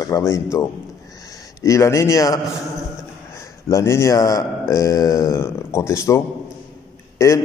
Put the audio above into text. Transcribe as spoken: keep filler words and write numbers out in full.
Sacramento. Y la niña, la niña eh, contestó, él.